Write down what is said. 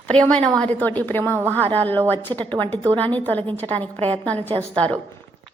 ప్రియమైన వారితోటి ప్రేమ వ్యవహారాల్లో వచ్చేటటువంటి దూరాన్ని తొలగించడానికి ప్రయత్నాలు చేస్తారు.